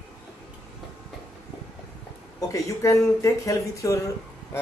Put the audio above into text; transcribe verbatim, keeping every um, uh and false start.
Okay, you can take help with your